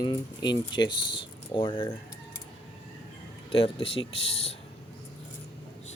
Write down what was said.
Inches or 36.